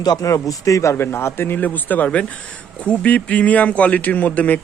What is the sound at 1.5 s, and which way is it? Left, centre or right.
A man's voice, left.